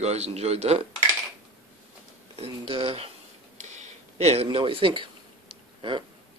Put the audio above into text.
You guys enjoyed that, and yeah, let me know what you think. Alright.